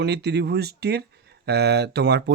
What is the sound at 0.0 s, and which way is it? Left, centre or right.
Speech, right.